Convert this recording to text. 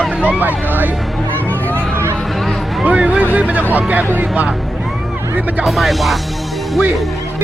เป็นลมไปเลย เฮ้ยเฮ้ยเฮ้ยมันจะขอแก้มืออีกว่ะ เฮ้ยมันจะเอาใหม่ว่ะอุ้ย